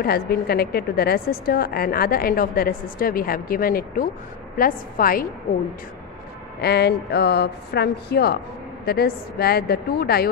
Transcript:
Has been connected to the resistor, and other end of the resistor we have given it to plus 5 volt. And from here, that is where the two diode